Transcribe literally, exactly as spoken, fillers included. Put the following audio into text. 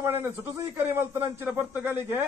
ಸುಟುಸೀಕರಿ ಮಲ್ತನಂಚಿನ ಪೊರ್ತುಗಳಿಗೆ.